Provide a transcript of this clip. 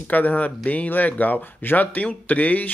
Encadernado bem legal. Já tenho três.